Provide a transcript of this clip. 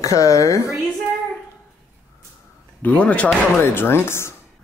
Okay. Freezer? Do we want to try some of their drinks?